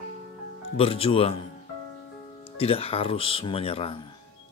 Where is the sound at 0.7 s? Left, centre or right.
Centre.